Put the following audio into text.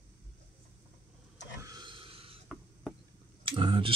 Just